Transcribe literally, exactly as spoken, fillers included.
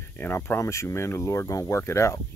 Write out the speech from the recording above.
And I promise you, man, the Lord gonna work it out.